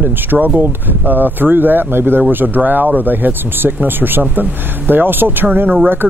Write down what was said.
And struggled through that. Maybe there was a drought or they had some sickness or something. They also turn in a record.